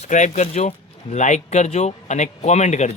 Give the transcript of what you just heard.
Subscribe કરજો, like કરજો અને કોમેન્ટ કરજો.